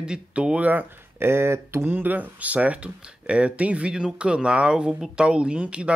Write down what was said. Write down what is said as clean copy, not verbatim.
Editora Tundra, certo? Tem vídeo no canal, vou botar o link da